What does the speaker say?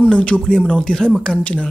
នឹងជួបគ្នាម្ដងទៀតហើយមកកាន់ Channel។